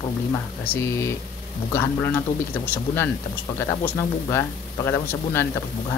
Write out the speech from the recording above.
Problema kasi bugahan mo lang ng tubig tapos sabunan, tapos pagkatapos ng buga, pagkatapos sabunan, tapos bugahan.